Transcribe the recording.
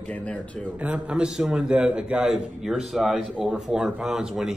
Gain there too. And I'm assuming that a guy of your size, over 400 pounds, when he